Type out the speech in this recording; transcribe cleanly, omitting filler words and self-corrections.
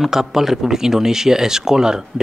Kapal Republik Indonesia Escolar.